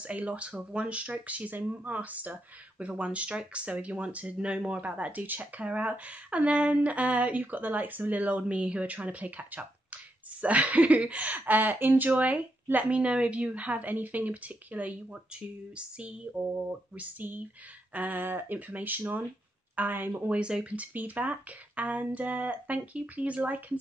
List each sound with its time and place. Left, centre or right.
0.0 s speech: right
18.2 s speech: right
18.7 s speech: right
20.2 s speech: right